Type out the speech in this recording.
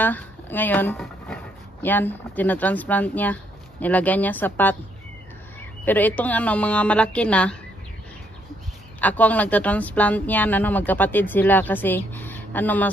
Ngayon, yan, tinatransplant niya. Nilagay niya sa pot. Pero itong ano, mga malaki na, ako ang nagta-transplant niyan, ano, magkapatid sila kasi ano, mas